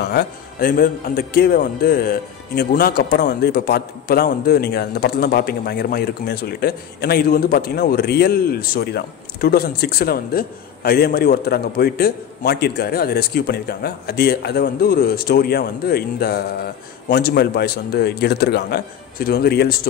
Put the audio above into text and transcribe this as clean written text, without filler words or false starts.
அதேமாதிரி அந்த கேவை வந்து நீங்கள் குணாக்கு அப்புறம் வந்து இப்போ தான் வந்து நீங்கள் அந்த படத்தில் தான் பார்ப்பீங்க பயங்கரமாக இருக்குமேன்னு சொல்லிட்டு. ஏன்னா இது வந்து பார்த்திங்கன்னா ஒரு ரியல் ஸ்டோரி தான். 2006 வந்து இதே மாதிரி ஒருத்தர் அங்கே போயிட்டு மாட்டியிருக்காரு, அதை ரெஸ்கியூ பண்ணியிருக்காங்க. அதை வந்து ஒரு ஸ்டோரியாக வந்து இந்த மஞ்சுமல் பாய்ஸ் வந்து எடுத்திருக்காங்க. ஸோ இது வந்து ரியல் ஸ்டோரி.